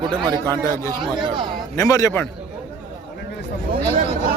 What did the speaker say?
మరి కాంటాక్ట్ చేసి మాట్లాడు. నెంబర్ చెప్పండి.